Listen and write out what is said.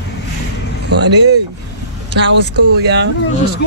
Funny. How was school, y'all?